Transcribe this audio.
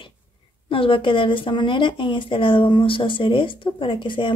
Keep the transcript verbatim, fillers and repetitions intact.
Nos va a quedar de esta manera. En este lado vamos a hacer esto para que sea